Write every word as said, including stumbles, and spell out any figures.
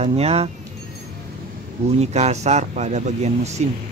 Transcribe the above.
Bunyi kasar pada bagian mesin.